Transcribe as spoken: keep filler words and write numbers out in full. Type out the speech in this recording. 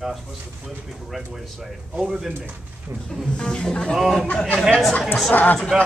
Gosh, what's the politically correct way to say it? Older than me. Um, and had some concerns about.